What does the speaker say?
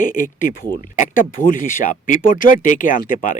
একটি ভুল, একটা ভুল হিসাব বিপর্যয় ডেকে আনতে পারে।